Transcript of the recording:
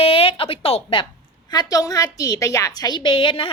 ๆ เอาไปตกแบบห้าจงห้าจีแต่อยากใช้ bait นะคะ